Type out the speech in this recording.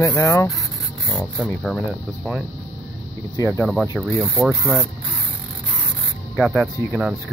Now, well, semi-permanent at this point. You can see I've done a bunch of reinforcement. Got that so you can unscrew.